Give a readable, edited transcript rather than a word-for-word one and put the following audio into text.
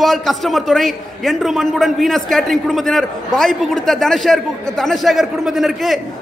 Customer துணை என்றும் அன்புடன் வீனஸ் கேட்டரிங் குடும்பத்தினர். வாய்ப்பு கொடுத்த தனசேகர் குடும்பத்தினருக்கு.